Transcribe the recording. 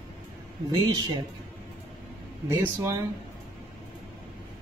V shape. This one.